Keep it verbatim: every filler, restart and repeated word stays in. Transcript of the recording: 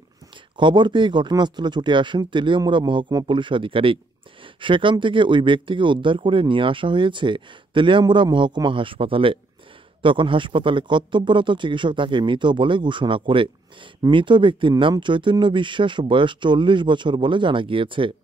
খবর পেয়ে ঘটনাস্থলে ছুটে আসেন তেলিয়ামুড়া মহকুমা পুলিশ আধিকারিক। সেখান থেকে ওই ব্যক্তিকে উদ্ধার করে নিয়ে আসা হয়েছে তেলিয়ামুড়া মহকুমা হাসপাতালে। তখন হাসপাতালে কর্তব্যরত চিকিৎসক তাকে মৃত বলে ঘোষণা করে। মৃত ব্যক্তির নাম চৈতন্য বিশ্বাস, বয়স চল্লিশ বছর বলে জানা গিয়েছে।